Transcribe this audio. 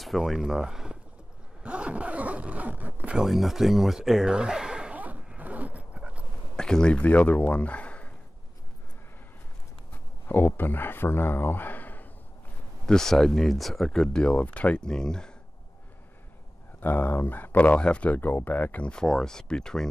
Filling the thing with air. I can leave the other one open for now. This side needs a good deal of tightening, but I'll have to go back and forth between.